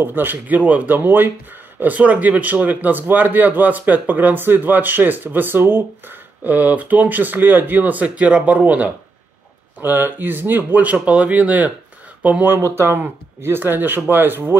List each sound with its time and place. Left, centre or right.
0.0 s speech: right